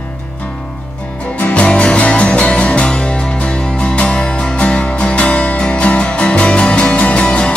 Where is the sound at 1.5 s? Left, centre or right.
Left.